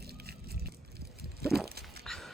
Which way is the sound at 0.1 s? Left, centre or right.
Right.